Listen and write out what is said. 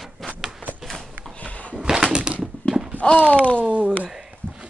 Oh.